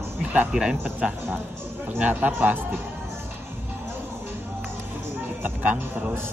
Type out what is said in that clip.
Kita kirain pecah, Kak. Ternyata plastik. Ditekan terus.